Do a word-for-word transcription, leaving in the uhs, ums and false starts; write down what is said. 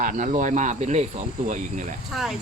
าศนั้นลอยมาเป็นเลขสองตัวอีกนี่แหละ ใช่